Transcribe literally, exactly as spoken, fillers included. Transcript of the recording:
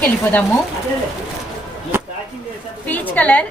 వెళ్ళిపోదాము. Peach colour.